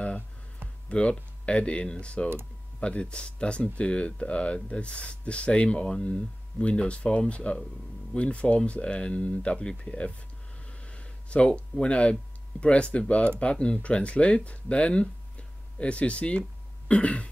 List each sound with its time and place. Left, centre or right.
0.8 s speech: left
10.9 s a sound: left
11.8 s speech: left